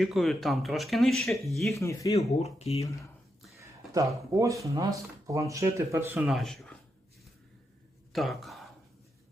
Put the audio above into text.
Там трошки нижче їхні фігурки. Так, ось у нас планшети персонажів. Так.